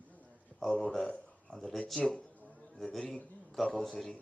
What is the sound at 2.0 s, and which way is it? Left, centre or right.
Speech, left.